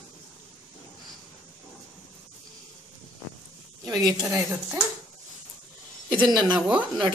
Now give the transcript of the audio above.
ಇವಾಗ ಈ ಥರ ಇರುತ್ತೆ. ಇದನ್ನು ನಾವು ನೋಡಿ.